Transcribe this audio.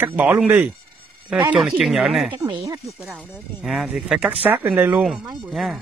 Cắt bỏ luôn đi. Đây là chỗ này chân nhện nè. Thì phải cắt sát lên đây luôn nha.